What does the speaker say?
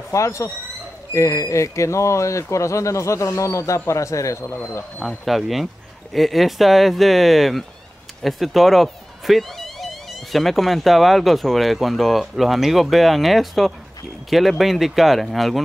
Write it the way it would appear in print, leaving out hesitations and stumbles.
Falsos, que no, el corazón de nosotros no nos da para hacer eso, la verdad. Ah, está bien. Esta es de este toro Fit. Usted me comentaba algo sobre cuando los amigos vean esto, ¿qué les va a indicar? En